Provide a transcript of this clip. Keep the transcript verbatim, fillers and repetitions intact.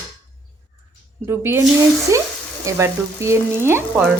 ডুবিয়ে নিয়েছি। এবার ডুবিয়ে নিয়ে পরোটা।